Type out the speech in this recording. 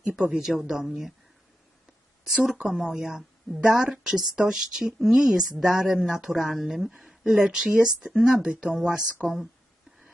I powiedział do mnie: Córko moja, dar czystości nie jest darem naturalnym, lecz jest nabytą łaską.